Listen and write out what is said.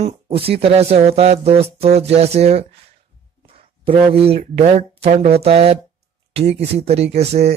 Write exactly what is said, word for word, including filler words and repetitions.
उसी तरह से होता है दोस्तों जैसे प्रोविडेंट फंड होता है, ठीक इसी तरीके से।